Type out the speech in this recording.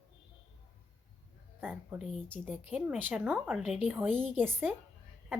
তারপরে এই যে দেখেন মেশানো অলরেডি হয়েই গেছে। আর